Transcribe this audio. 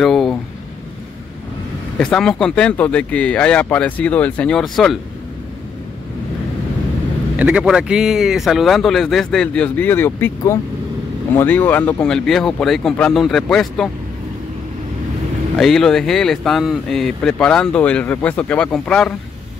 Pero estamos contentos de que haya aparecido el señor Sol. Es que por aquí saludándoles desde el Diosvío de Opico. Como digo, ando con el viejo por ahí comprando un repuesto. Ahí lo dejé, le están preparando el repuesto que va a comprar.